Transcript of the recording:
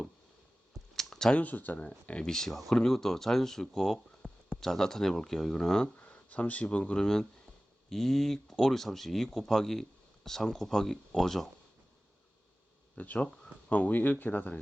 자연수잖아요. ABC가. 그럼 이것도 자연수 곱. 자, 나타내 볼게요. 이거는 30은 그러면 2, 5, 6, 30, 2 곱하기 3 곱하기 5죠. 그렇죠? 그럼 우리 이렇게 나타내.